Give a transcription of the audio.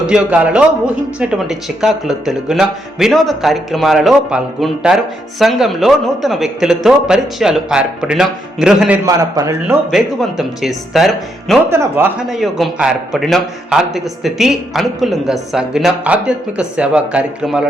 ఉద్యోగాలలో ఊహించినటువంటి చికాకులు తొలగున. వినోద కార్యక్రమాలలో పాల్గొంటారు. సంఘంలో నూతన వ్యక్తులతో పరిచయాలు ఏర్పడిన. గృహ నిర్మాణ పనులను వేగవంతం చేస్తారు. నూతన వాహన యోగం ఏర్పడిన. ఆర్థిక స్థితి అనుకూలంగా సాగిన. ఆధ్యాత్మిక సేవా కార్యక్రమాలలో.